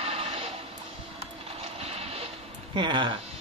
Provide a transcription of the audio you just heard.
Yeah.